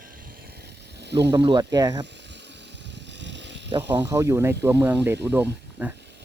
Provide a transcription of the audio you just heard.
ลุงตำรวจแกครับ เจ้าของเขาอยู่ในตัวเมืองเดชอุดมนะ